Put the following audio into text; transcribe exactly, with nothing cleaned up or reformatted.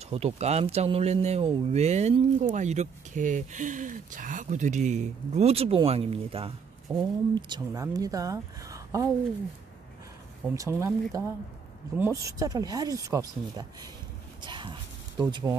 저도 깜짝 놀랐네요. 웬 거가 이렇게 자구들이 로즈봉황입니다. 엄청납니다. 아우, 엄청납니다. 이건 뭐 숫자를 헤아릴 수가 없습니다. 자, 로즈봉황.